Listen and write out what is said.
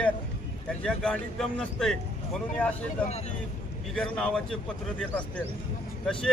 त्यांच्या गाडीत दम नसते, म्हणून हे असे धमकी बिगर नावाचे पत्र देत असते. तसे.